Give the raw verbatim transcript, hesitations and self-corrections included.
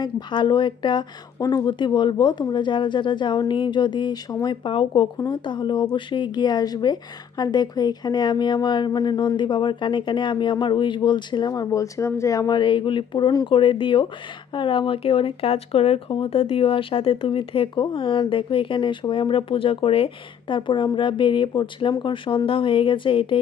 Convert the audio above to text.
ভালো একটা অনুভূতি বলবো। তোমরা যারা যারা যাওনি, যদি সময় পাও কখনো, তাহলে অবশ্যই গিয়ে আসবে। আর দেখো এখানে আমি আমার মানে নন্দী বাবার কানে কানে আমি আমার উইশ বলছিলাম, আর বলছিলাম যে আমার এইগুলি পূরণ করে দিও, আর আমাকে অনেক কাজ করার ক্ষমতা দিও, আর সাথে তুমি থেকো। আর দেখো এখানে সবাই আমরা পূজা করে তারপর আমরা বেরিয়ে পড়ছিলাম, কারণ সন্ধ্যা হয়ে গেছে। এটাই।